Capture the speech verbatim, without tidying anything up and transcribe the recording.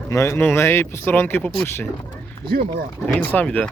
Ну, ну в неї посторонки попущені. Жи, мала. Він сам йде.